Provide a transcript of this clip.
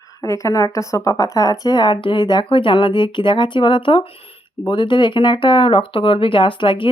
আর এখানেও একটা সোফা পাতা আছে। আর এই দেখো জানলা দিয়ে কি দেখাচ্ছি বলো তো, বৌদিদের এখানে একটা রক্তকরবী গাছ লাগিয়ে।